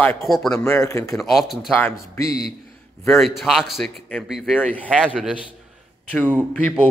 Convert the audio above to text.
Corporate American can oftentimes be very toxic and be very hazardous to people.